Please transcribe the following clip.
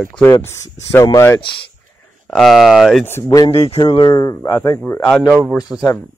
clips so much. It's windy, cooler. I know we're supposed to have